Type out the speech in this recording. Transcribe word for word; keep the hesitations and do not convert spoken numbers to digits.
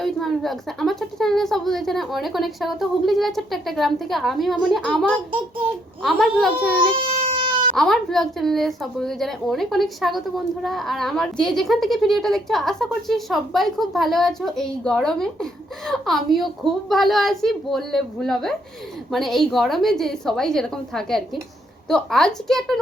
With মামি blogs. আমার ছোট্ট চ্যানেলে সব চ্যানেলে অনেক অনেক স্বাগত। হুগলি জেলার ছোট্ট একটা গ্রাম থেকে আমি মামনি। আমার আমার ব্লগ চ্যানেলে আমার ব্লগ চ্যানেলে সব বন্ধুদের জানাই অনেক অনেক স্বাগত বন্ধুরা। আর আমার যে যেখান থেকে ভিডিওটা দেখছো, আশা করছি সবাই খুব ভালো আছো। এই গরমে আমিও খুব ভালো আছি বললে ভুল হবে, মানে এই গরমে যে সবাই যেরকম থাকে আর কি। তো আজকে একটা।